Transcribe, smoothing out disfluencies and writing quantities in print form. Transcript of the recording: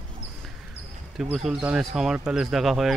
টিপু সুলতানের summer palace দেখা হয়ে।